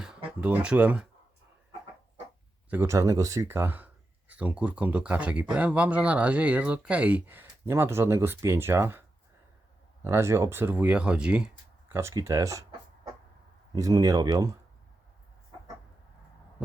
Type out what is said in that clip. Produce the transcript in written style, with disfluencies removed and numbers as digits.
Dołączyłem tego czarnego silka z tą kurką do kaczek i powiem Wam, że na razie jest ok. Nie ma tu żadnego spięcia. Na razie obserwuję, chodzi. Kaczki też. Nic mu nie robią.